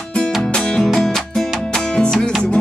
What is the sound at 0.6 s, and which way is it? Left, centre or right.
Music, centre.